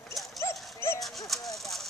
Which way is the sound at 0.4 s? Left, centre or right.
Left.